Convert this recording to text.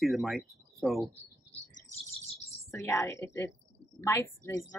See the mites. So yeah, if mites, these